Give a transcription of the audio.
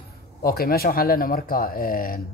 Okay, meesha waxaan leenahay marka.